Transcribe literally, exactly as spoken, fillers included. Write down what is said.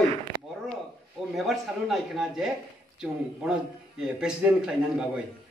Borok o Mebar sano naikhna je chung bono president khlainani bagoi.